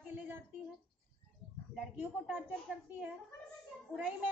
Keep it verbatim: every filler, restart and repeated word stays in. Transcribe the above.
के ले जाती है, लड़कियों को टॉर्चर करती है। उरई में।